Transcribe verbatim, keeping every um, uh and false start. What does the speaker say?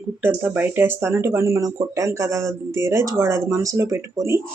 గుట్టంతా బయటేస్తానంటే వాడిని మనం కొట్టాం కదా ధీరజ్, వాడు అది మనసులో పెట్టుకొని.